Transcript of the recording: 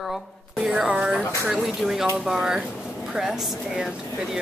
We are currently doing all of our press and video.